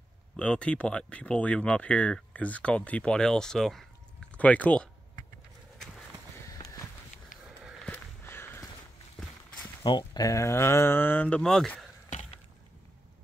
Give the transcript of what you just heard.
Little teapot. People leave them up here because it's called Teapot Hill, so it's quite cool. Oh, and a mug.